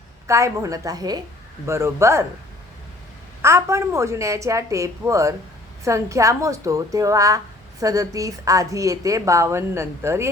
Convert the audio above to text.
काय म्हणत आहे? बरोबर. आपण मोजण्याच्या टेपवर संख्या मोजतो तेव्हा 37 आधी येते, 52 नंतर येते.